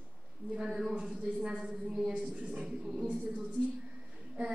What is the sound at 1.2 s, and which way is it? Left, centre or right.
Speech, right.